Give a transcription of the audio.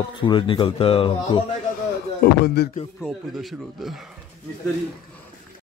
सूरज निकलता है और हमको मंदिर का प्रॉपर दर्शन होता है।